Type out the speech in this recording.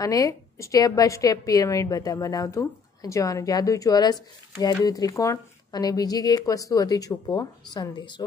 અને step by step pyramid બનાવતું જવાનું. જાદુ ચોરસ, જાદુઈ ત્રિકોણ અને બીજી એક વસ્તુ હતી છુપો સંદેશ.